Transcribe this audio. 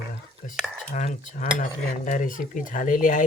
कशी छान छान आपली अंडा रेसिपी झालेली आहे.